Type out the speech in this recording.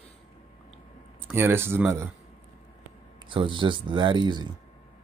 Yeah, this is the meta. So it's just that easy.